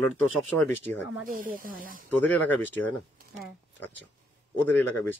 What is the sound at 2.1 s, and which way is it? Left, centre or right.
Speech, centre.